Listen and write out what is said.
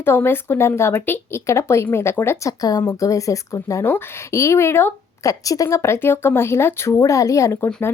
తోమేసుకున్నాను కాబట్టి ఇక్కడ పొయ్యి మీద కూడా చక్కగా ముగ్గు వేసేసుకుంటున్నాను. ఈ వీడియో ఖచ్చితంగా ప్రతి ఒక్క మహిళ చూడాలి అనుకుంటున్నాను.